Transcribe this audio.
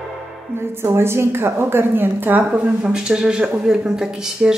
No i co, łazienka ogarnięta. Powiem Wam szczerze, że uwielbiam taki świeży